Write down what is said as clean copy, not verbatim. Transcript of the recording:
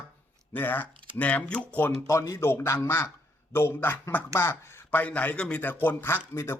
เนี่ยฮะแหนมยุคนตอนนี้โด่งดังมาก โด่งดังมากๆ ไปไหนก็มีแต่คนทักมีแต่